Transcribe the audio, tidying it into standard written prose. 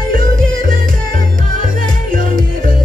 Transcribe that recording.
Jo nie będę, ale jo nie będę.